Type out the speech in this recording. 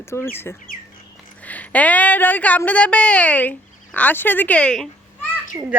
তুলছে। এ রোগী কামড়ে দেবে, আসো এদিকে।